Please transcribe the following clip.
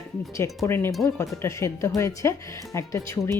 Check করে নেব কতটা সেদ্ধ হয়েছে। একটা ছুরি।